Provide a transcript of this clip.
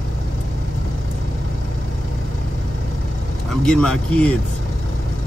I'm getting my kids.